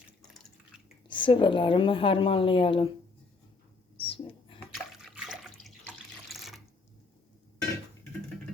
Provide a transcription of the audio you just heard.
Sıvılarımı harmanlayalım. Bismillah.